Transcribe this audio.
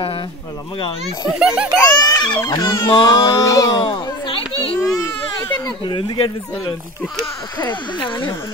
వాళ్ళ అమ్మ కావాలి. అమ్మా ఎందుకు అనిపిస్తారు?